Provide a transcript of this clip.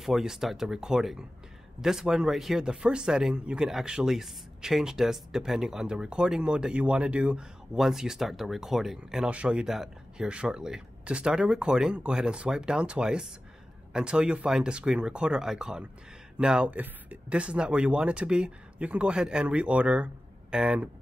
Before you start the recording. This one right here, the first setting, you can actually change this depending on the recording mode that you want to do once you start the recording, and I'll show you that here shortly. To start a recording, go ahead and swipe down twice until you find the screen recorder icon. Now, if this is not where you want it to be, you can go ahead and reorder and